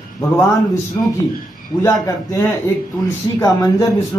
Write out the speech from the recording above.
भगवान विष्णु की पूजा करते हैं। एक तुलसी का मंजर विष्णु।